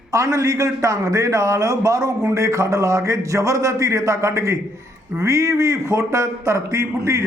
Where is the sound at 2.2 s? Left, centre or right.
Right.